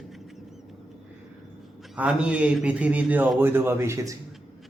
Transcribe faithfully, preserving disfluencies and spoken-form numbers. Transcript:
আমি এই পৃথিবীতে অবৈধভাবে এসেছি।